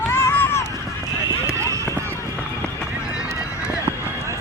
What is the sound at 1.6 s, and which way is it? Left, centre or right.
Run, right.